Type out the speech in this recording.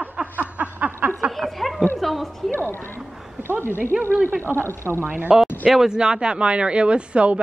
See, his head wound's almost healed. I told you, they heal really quick. Oh, that was so minor. Oh, it was not that minor. It was so bad.